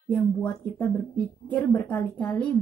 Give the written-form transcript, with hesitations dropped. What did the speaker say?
yang buat kita berpikir berkali-kali.